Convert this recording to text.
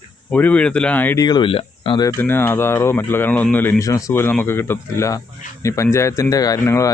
ഒരു വിധത്തിലെ ഐഡികളുമില്ല അദ്ദേഹത്തിന്. ആധാറോ മറ്റുള്ള കാര്യങ്ങളോ ഒന്നുമില്ല. ഇൻഷുറൻസ് പോലും നമുക്ക് കിട്ടത്തില്ല. ഈ പഞ്ചായത്തിന്റെ കാര്യങ്ങളോ.